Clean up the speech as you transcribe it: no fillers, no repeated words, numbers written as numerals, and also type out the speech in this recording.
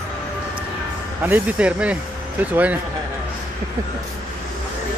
อันนี้พิเศษไหมนี่สวยๆนี่